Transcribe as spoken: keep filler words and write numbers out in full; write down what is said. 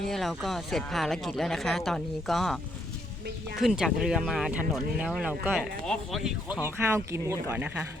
นี่เราก็เสร็จภารกิจแล้วนะคะ ตอนนี้ก็ ขึ้นจากเรือมาถนนแล้วเราก็ ขอข้าวกินกันก่อนนะคะ